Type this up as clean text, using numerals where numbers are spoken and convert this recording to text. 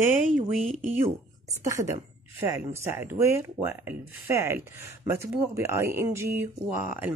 They, we, you. استخدم فعل مساعد were والفعل متبوع ب ing.